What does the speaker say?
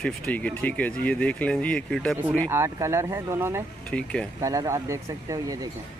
50 की, ठीक है जी। ये देख लें जी, ये किट है पूरी। 8 कलर है दोनों में, ठीक है। कलर आप देख सकते हो, ये देखें।